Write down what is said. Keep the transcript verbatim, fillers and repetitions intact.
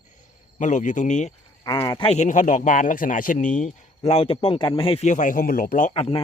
มาหลบอยู่ตรงนี้อ่าถ้าเห็นเขาดอกบานลักษณะเช่นนี้ เราจะป้องกันไม่ให้เฟี้ยไฟเขามาหลบเราอัดน้ำ